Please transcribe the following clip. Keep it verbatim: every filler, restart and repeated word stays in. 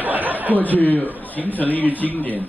过去形成一个经典。